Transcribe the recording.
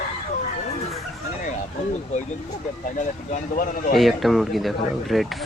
এই একটা মুরগি দেখালাম, রেড।